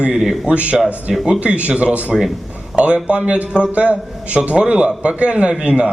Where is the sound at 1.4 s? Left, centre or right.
Right.